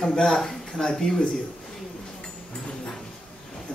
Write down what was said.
Come back, can I be with you?